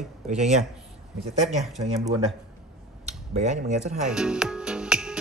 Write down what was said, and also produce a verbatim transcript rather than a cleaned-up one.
Về cho anh em. Mình sẽ test nhạc cho anh em luôn đây. Bé nhưng mà nghe rất hay.